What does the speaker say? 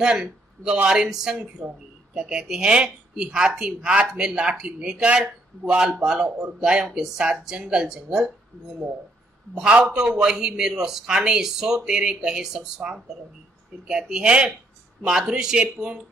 धन गंवारिन संग फिरूंगी। क्या कहते हैं कि हाथी हाथ में लाठी लेकर ग्वाल बालों और गायों के साथ जंगल जंगल घूमो। भाव तो वही मेरे रसखाने, सो तेरे कहे सब स्वांग करूंगी। फिर कहती है माधुरी से पूर्ण।